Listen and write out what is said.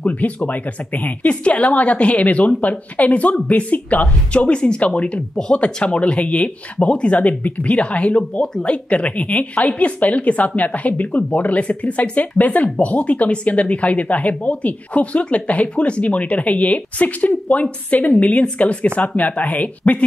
बिल्कुल भी इसको बाय कर सकते हैं। इसके अलावा आ जाते हैं अमेज़न पर। अमेज़न बेसिक का 24 इंच का मॉनिटर बहुत अच्छा मॉडल है, ये बहुत ही ज्यादा बिक भी रहा है, लोग बहुत लाइक कर रहे हैं। आईपीएस पैनल के साथ में आता है, बिल्कुल बॉर्डरलेस है, थ्री साइड से बेजल बहुत ही कम इसके अंदर दिखाई देता है, बहुत ही खूबसूरत लगता है। Full HD monitor है ये, 16.7 मिलियन कलर्स के साथ में आता है, विथ।